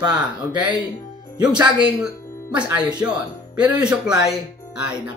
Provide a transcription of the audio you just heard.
Pa, okay? Yung saging, mas ayos yon. Pero yung suklay, ay.